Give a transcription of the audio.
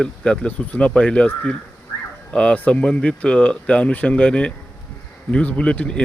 त्यातल्या सूचना पाहिल्या असतील, संबंधित त्या अनुषंगाने न्यूज बुलेटिन.